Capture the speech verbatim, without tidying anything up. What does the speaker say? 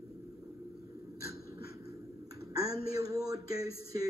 And the award goes to.